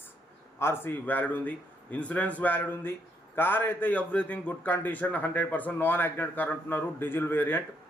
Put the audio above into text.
RC valid ఉంది, insurance valid ఉంది. Car అయితే everything good condition, 100% non accident car అంటున్నారు. Diesel variant.